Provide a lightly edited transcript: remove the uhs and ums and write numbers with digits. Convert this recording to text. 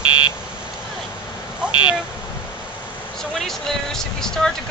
Good. All through. So when he's loose, if he starts to go